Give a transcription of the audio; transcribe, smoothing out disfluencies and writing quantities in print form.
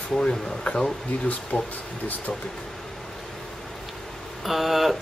Foreigner, how did you spot this topic?